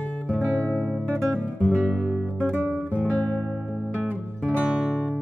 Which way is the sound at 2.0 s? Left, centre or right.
Centre.